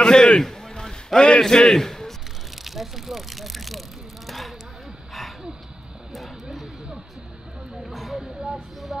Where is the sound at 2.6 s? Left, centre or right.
Centre.